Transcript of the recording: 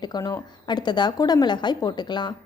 எடுக்கணும். அடுத்ததாக குடமிளகாய் போட்டுக்கலாம்.